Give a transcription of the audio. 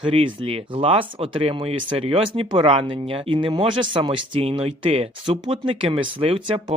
Грізлі. Глаз отримує серйозні поранення і не може самостійно йти. Супутники мисливця.